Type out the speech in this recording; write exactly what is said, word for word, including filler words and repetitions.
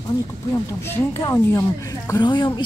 Oni kupują tą szynkę, oni ją kroją i